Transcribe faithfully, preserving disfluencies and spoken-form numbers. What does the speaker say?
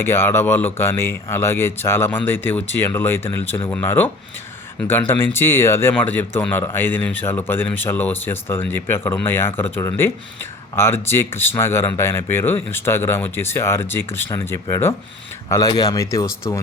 అలాగే ఆడవాళ్ళు కానీ అలాగే చాలామంది అయితే వచ్చి ఎండలో అయితే నిల్చొని ఉన్నారు. గంట నుంచి అదే మాట చెప్తూ ఉన్నారు, ఐదు నిమిషాలు పది నిమిషాల్లో వచ్చేస్తుందని చెప్పి. అక్కడ ఉన్న యాంకర్ చూడండి, ఆర్జే కృష్ణ గారు అంటే ఆయన పేరు. ఇన్స్టాగ్రామ్ వచ్చేసి ఆర్జే కృష్ణ అని చెప్పాడు. అలాగే ఆమె అయితే వస్తూ ఉంది.